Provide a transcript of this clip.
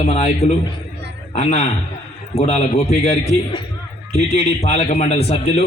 నాయకులు అన్న గుడాల గోపి గారికి, టీటీడీ పాలక మండలి సభ్యులు.